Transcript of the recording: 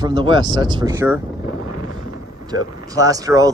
From the west, that's for sure. To plaster all